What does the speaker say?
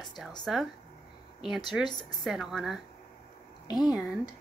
Asked Elsa. "Answers," said Anna. "And."